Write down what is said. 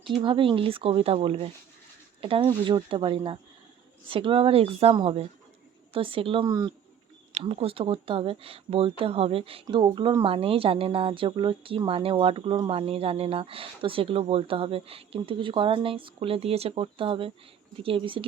কীভাবে ইংলিশ কবিতা বলবে, এটা আমি বুঝে উঠতে পারি না। সেগুলোর আবার এক্সাম হবে, তো সেগুলো মুখস্থ করতে হবে, বলতে হবে। কিন্তু ওগুলোর মানেই জানে না যে ওগুলোর কী মানে, ওয়ার্ডগুলোর মানে জানে না, তো সেগুলো বলতে হবে। কিন্তু কিছু করার নেই, স্কুলে দিয়েছে, করতে হবে। এদিকে ABCD।